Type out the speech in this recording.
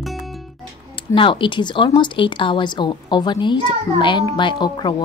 Now it is almost 8 hours overnight and my okra